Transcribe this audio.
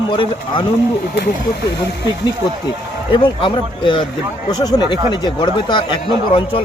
আনন্দ উপভোগ করতে এবং পিকনিক করতে। এবং আমরা প্রশাসনের এখানে যে গড়বেতা ১ নম্বর অঞ্চল।